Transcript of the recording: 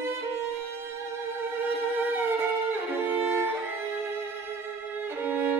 (no speech)